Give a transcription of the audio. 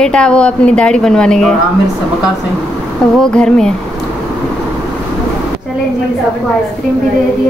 बेटा वो अपनी दाढ़ी बनवाने गए। आमिर से वकार से वो घर में है। चलें जी, सबको आइसक्रीम भी दे दी।